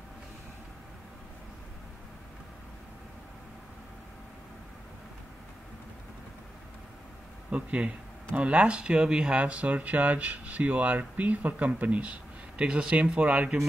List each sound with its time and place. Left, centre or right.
7.5 s speech: centre